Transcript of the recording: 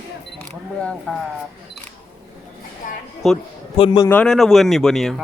พลเมืองครับ พลเมืองน้อยน้อยนาเวินนี่บ่นี่